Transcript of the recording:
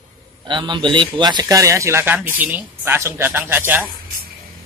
Membeli buah segar ya, silakan di sini, langsung datang saja.